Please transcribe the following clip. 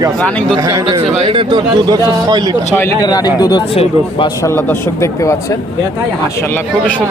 Running দুধ কেমন হচ্ছে ভাই? এটা তো দুধ হচ্ছে 6 litre. 6 litre running দুধ হচ্ছে। মাশাআল্লাহ, দর্শক দেখতে পাচ্ছেন, মাশাআল্লাহ খুবই সুন্দর।